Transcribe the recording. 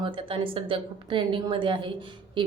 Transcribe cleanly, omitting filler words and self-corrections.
होत्यात आणि सध्या खूप ट्रेंडिंगमध्ये आहे ही.